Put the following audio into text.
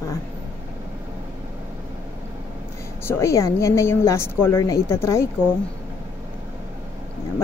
So, ayan, yan na yung last color na itatry ko.